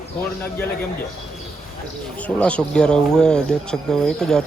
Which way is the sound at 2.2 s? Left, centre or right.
Centre.